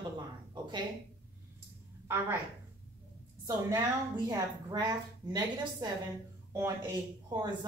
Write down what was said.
Line, okay? All right, so now we have graphed -7 on a horizontal.